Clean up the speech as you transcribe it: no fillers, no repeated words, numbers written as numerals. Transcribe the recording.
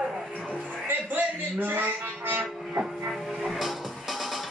And put it in the trash.